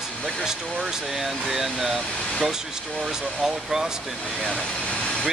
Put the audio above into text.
In liquor stores and in grocery stores all across Indiana. We